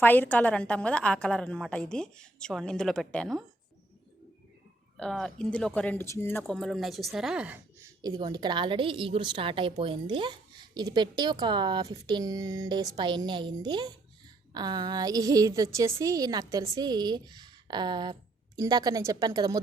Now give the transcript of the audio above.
Fire colour అంటాం కదా, ఆ కలర్ అనమాట ఇది. చూడండి, ఇందులో పెట్టాను. ఇందులో ఒక రెండు చిన్న కొమ్మలు ఉన్నాయి చూసారా. ఇదిగోండి, ఇక్కడ ఆల్రెడీ ఇగురు స్టార్ట్ అయిపోయింది. ఇది పెట్టి ఒక 15 డేస్ పైనే అయింది. ఇది వచ్చేసి నాకు తెలిసి ఇందాక నేను చెప్పాను కదా.